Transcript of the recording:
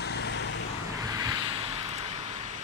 (no speech)